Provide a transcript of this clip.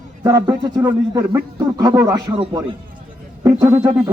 যারা বেঁচে ছিল নিজেদের মৃত্যুর খবর আসার পরে। পৃথিবী যদি